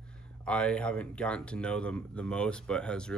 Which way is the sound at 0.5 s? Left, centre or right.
Centre.